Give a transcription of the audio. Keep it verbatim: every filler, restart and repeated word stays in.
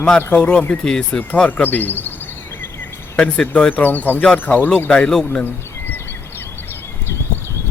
มารถเข้าร่วมพิธีสืบทอดกระบี่ เป็นศิษย์โดยตรงของยอดเขาลูกใดลูกหนึ่ง